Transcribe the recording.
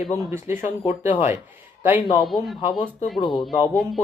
এবং বিশ্লেষণ করতে হয়। তাই নবম ভাবস্থ গ্রহ নবম।